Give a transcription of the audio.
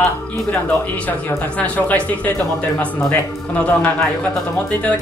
いいブランド、いい商品をたくさん紹介していきたいと思っておりますので、この動画が良かったと思っていただけ